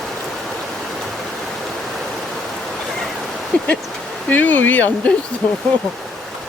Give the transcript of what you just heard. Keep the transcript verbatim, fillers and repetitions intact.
일부 위에 앉아있어.